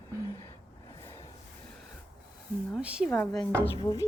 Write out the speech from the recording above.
No, siwa będziesz, bo